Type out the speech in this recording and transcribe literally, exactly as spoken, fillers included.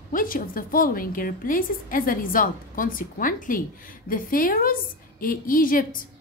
Which of the following replaces as a result؟ Consequently, the pharaohs Egypt.